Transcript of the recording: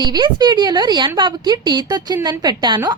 Previous వీడియోలో rayon బాబుకి teeth వచ్చిందని పెట్టాను.